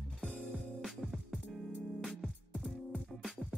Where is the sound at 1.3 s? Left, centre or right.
Centre.